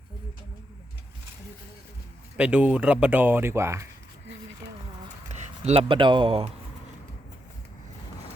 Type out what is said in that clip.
ไปดูรับดอดีกว่า ลาบราดอร์